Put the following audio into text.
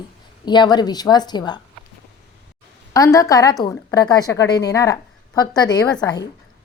यावर विश्वास ठेवा. अंधकारातून प्रकाशाकडे नेणारा फक्त देवच आहे.